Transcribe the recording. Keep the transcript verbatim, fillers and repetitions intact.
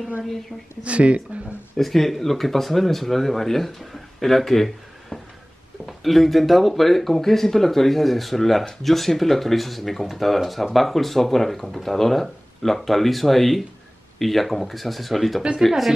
Error y error. Eso Sí. Es que lo que pasaba en el celular de María era que lo intentaba, como que ella siempre lo actualiza desde su celular. Yo siempre lo actualizo desde mi computadora. O sea, bajo el software a mi computadora, lo actualizo ahí y ya como que se hace solito. Pero es que la si